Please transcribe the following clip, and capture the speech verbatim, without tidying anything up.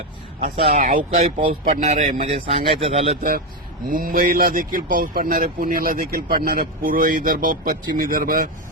असा अवकाळी पाऊस पडणार आहे. म्हणजे सांगायचं झालं तर मुंबईला देखील पाऊस पडणार आहे, पुण्याला देखील पडणार आहे, पूर्व विदर्भ, पश्चिम विदर्भ.